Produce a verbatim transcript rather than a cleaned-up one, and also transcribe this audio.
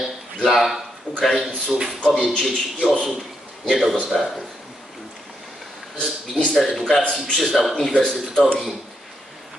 Dla Ukraińców, kobiet, dzieci i osób niepełnosprawnych. Minister edukacji przyznał Uniwersytetowi.